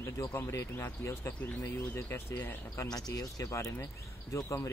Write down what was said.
जो कम रेट में आती है उसका फील्ड में यूज कैसे करना चाहिए उसके बारे में। जो कम।